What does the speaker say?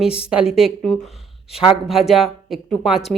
থালিতে একটু শাক ভাজা, একটু পাঁচ।